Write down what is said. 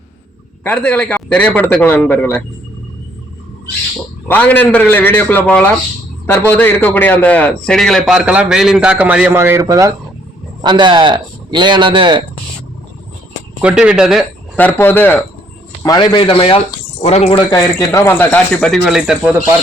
கருத்துக்களை தெரியப்படுத்துங்கள் நண்பர்களே. வாங்க நண்பர்களே, வீடியோக்குள்ள போகலாம். தற்போது இருக்கக்கூடிய அந்த செடிகளை பார்க்கலாம். வெயிலின் தாக்கம் அதிகமாக இருப்பதால் அந்த இலையானது கொட்டிவிட்டது. தற்போது மழை பெய்தமையால் உரம் கொடுக்க இருக்கின்றோம். அந்த காட்சி பதிவுகளை தற்போது.